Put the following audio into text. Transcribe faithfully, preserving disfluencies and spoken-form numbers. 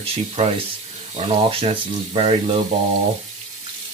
Cheap price or an auction that's very low ball.